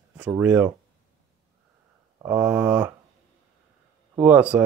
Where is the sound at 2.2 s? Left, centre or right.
Centre.